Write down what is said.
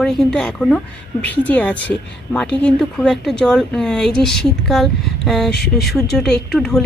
কিন্তু এখনও ভিজে আছে মাটি, কিন্তু খুব একটা জল, এই যে শীতকাল, সূর্যটা একটু ঢলে।